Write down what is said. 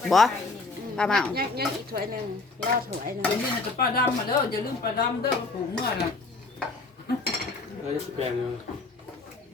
บ่ ป้าเมา ยังอีกถ้วยหนึ่งรอถ้วยหนึ่ง เดี๋ยวนี้จะป้าดำมาเด้ออย่าลืมป้าดำเด้อผูกเมื่อน่ะ เออจะแปลงอยู่